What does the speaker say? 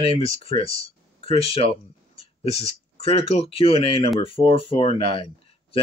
Name is Chris Shelton. This is Critical Q&A number 449.